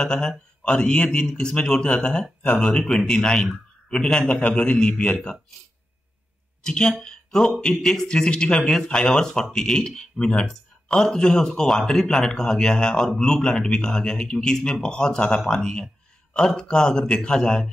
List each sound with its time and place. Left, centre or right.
0.0 s a man's voice: centre
6.6 s speech: centre